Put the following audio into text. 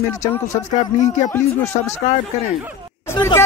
मेरे चैनल को सब्सक्राइब नहीं किया, प्लीज वो सब्सक्राइब करें।